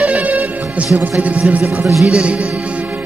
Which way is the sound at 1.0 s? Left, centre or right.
Right.